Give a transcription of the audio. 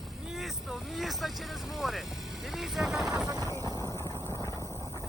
Місто, місто через море. Дивіться, яка красота.